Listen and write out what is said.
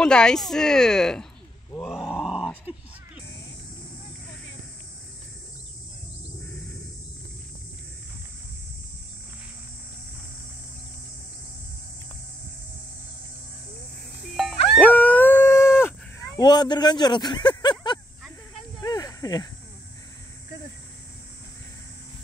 Nice. 와. 와, 와, 들어간 줄 알았다. 안 들어간 줄 알았어. 예.